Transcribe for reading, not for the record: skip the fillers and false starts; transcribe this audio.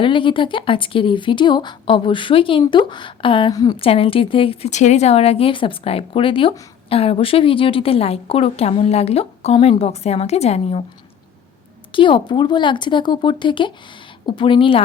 লেগে থাকে আজকের এই ভিডিও, অবশ্যই কিন্তু চ্যানেলটিতে ছেড়ে যাওয়ার আগে সাবস্ক্রাইব করে দিও, আর অবশ্যই ভিডিওটিতে লাইক করো। কেমন লাগলো কমেন্ট বক্সে আমাকে জানিও। কি অপূর্ব লাগছে দেখো উপর থেকে, উপরে নীল।